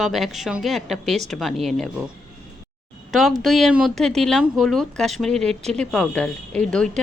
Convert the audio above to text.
সব একসঙ্গে একটা পেস্ট বানিয়ে নেব। টক দইয়ের মধ্যে দিলাম হলুদ, কাশ্মীরি red chilli powder. এই দইটা।